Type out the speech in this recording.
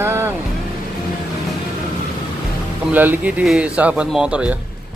Kembali lagi di Sahabat Motor ya.